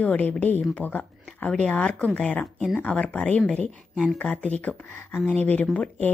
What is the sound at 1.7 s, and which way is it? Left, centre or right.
Speech, centre.